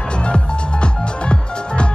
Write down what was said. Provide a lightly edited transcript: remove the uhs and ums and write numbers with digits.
(no speech)